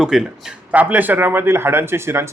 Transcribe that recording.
केलं तर आपल्या शरीरामधील हाडांचे, शिरांचे.